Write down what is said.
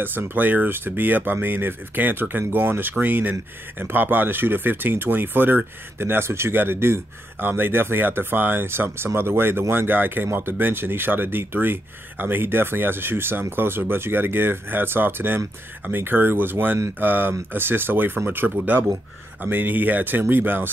Some players to be up. I mean, if Kanter can go on the screen and pop out and shoot a 15, 20 footer, then that's what you got to do. They definitely have to find some other way. The one guy came off the bench and he shot a deep three. I mean, he definitely has to shoot something closer, but you got to give hats off to them. I mean, Curry was one assist away from a triple-double. I mean, he had 10 rebounds.